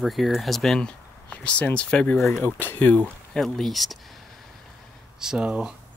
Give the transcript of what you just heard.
Over here has been here since February 02 at least. So.